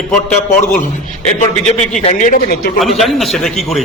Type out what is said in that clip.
এরপরটা পর বলুন। এরপর বিজেপি কি ক্যান্ডিডেট হবেন উত্তর আমি জানি না সেটা কি করে।